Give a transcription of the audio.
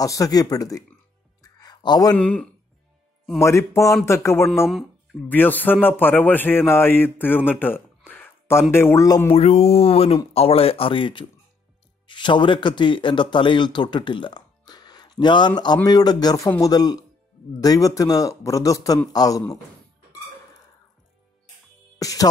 അസഹ്യപ്പെടുത്തി. അവൻ മരിപ്പാൻ തക്കവണ്ണം വ്യസന പരവശനായി തീർന്നിട്ട് തന്റെ ഉള്ളം മുഴുവനും അവളെ അറിയിച്ചു. ക്ഷൗരക്കത്തി എന്റെ തലയിൽ തൊട്ടിട്ടില്ല. ഞാൻ അമ്മയുടെ ഗർഭം മുതൽ ദൈവത്തിന് വ്രതസ്ഥൻ ആകുന്നു.